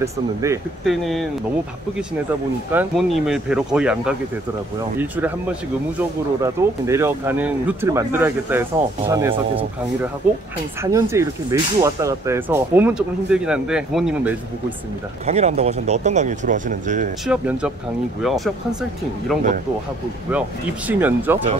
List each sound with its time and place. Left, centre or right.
0.0 s speech: centre
2.7 s speech: centre
10.8 s speech: centre
15.2 s speech: right
17.3 s speech: centre